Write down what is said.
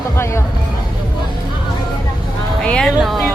Ito kayo. Ayan, oh.